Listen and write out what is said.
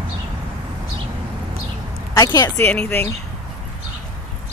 I can't see anything.